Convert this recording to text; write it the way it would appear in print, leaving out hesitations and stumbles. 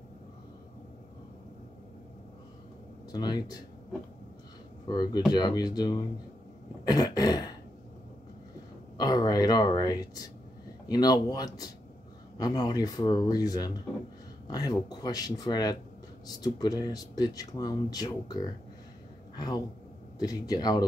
Tonight for a good job he's doing. Alright. You know what? I'm out here for a reason. I have a question for that stupid ass bitch clown Joker. How did he get out of